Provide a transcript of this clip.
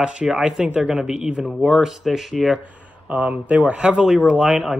Last year. I think they're going to be even worse this year. They were heavily reliant on